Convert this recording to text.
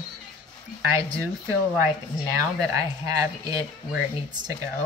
I do feel like now that I have it where it needs to go,